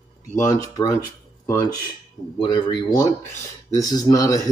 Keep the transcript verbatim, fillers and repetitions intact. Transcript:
Lunch, brunch, munch, whatever you want. This is not a